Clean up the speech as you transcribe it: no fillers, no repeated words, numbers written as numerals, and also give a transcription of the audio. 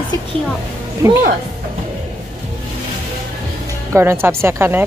Esse aqui, ó. Moça. Agora não sabe se é caneca.